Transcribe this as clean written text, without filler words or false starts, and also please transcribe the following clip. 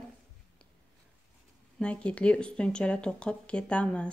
Nakitli ustunchalar to'qib ketamiz.